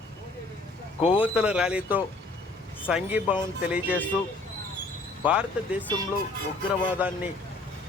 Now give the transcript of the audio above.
కొవ్వొత్తుల ర్యాలీతో సంఘీభావం తెలియజేస్తూ భారతదేశంలో ఉగ్రవాదాన్ని.